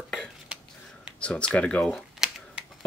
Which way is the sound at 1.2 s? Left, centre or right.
Centre.